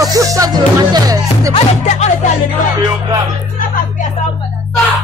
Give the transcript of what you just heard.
Occupe-toi du locataire. On était à l'école.